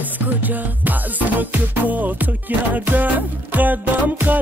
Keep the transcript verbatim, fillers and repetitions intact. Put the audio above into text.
کجا؟ از نوک پا تا گردن قدم.